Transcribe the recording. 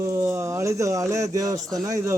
ಹಳೆ ದೇವಸ್ಥಾನ ಇದು.